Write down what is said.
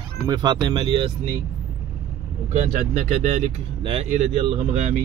أمي فاطمة الياسني، وكانت عندنا كذلك العائلة ديال الغمغامي.